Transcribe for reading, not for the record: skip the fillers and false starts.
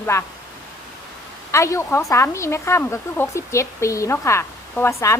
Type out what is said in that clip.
ว่า อายุของสามีแม่ค่ำก็คือ 67 ปีเนาะค่ะ เพราะว่าสา